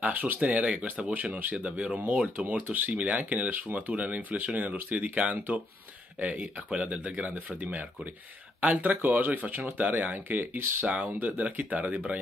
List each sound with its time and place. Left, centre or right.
0.0 s speech: right
10.9 s speech: right